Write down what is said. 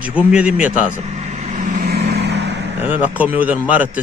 Ǧi bu 100 di 100 tarẓem. Tfehmem? Aqa-wem iwdan marra.